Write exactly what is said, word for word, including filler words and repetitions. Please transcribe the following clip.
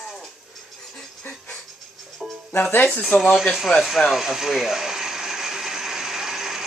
Now this is the longest first round of Rio.